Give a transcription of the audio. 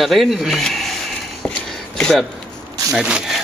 Now then, it's about maybe